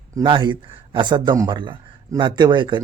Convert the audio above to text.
नाहीत असा दम भरला. नातेवाईकांनी.